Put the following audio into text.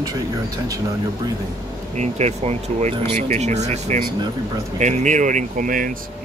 Concentrate your attention on your breathing. Interphone two-way communication system and mirroring commands.